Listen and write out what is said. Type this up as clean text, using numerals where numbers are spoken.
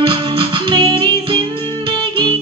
मेरी जिंदगी।